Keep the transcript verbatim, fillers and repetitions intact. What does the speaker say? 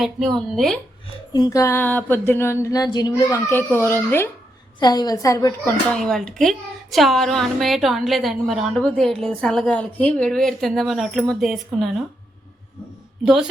చట్నీ ఉంది. ఇంకా పొద్దున్న వండిన జినుములు వంకాయ కూర ఉంది. సరి సరిపెట్టుకుంటాం ఇవాళకి. చారు అన్నం వండలేదండి, మరి వండబుద్ధి వేయట్లేదు చల్లగాలికి. వేడి వేడి తిందామని అట్ల ముద్ద వేసుకున్నాను. దోశ.